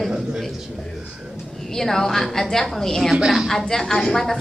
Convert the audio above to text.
You know, I definitely am, but like I